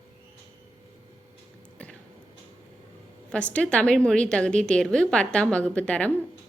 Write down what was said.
First Tamil மொழி தகுதி தேர்வு 10ஆம் வகுப்பு தரம்.